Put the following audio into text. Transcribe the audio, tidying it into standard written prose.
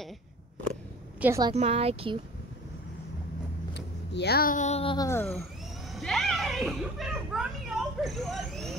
Just like my IQ. Yo. Dang, you better run me over, you ugly.